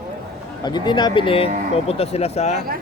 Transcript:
Pag hindi nabili, pupunta sila sa